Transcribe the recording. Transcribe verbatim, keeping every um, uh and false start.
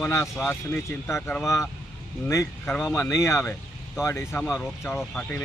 લોકોના સ્વાસ્થ્યની ચિંતા કરવા નહીં કરવામાં નહીં આવે તો આ ડીસામાં રોગચાળો ફાટી.